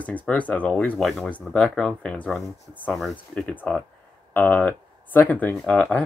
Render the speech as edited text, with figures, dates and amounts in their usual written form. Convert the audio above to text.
Things first, as always, white noise in the background, fans running. It's summer, it gets hot. Second thing, I